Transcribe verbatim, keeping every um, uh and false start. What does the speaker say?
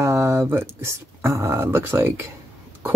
Have, uh, looks like